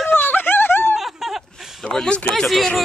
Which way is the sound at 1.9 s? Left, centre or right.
Centre.